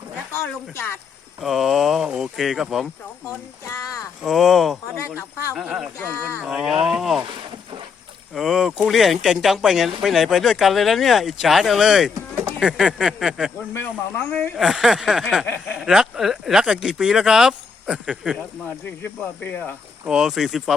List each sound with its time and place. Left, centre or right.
0.3 s speech: left
1.4 s speech: centre
4.2 s speech: centre
6.1 s speech: right
6.4 s speech: centre
8.4 s speech: centre
13.7 s speech: left
14.5 s speech: centre
19.0 s speech: centre
20.1 s speech: centre